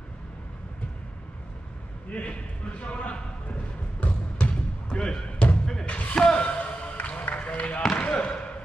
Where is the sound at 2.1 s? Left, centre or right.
Left.